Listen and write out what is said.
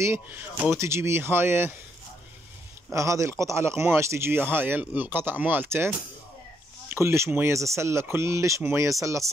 وتجي بيه هاي هذه القطعة القماش، تجي ويا هاي القطع مالته كلش مميزة، سله كلش مميزة، سله.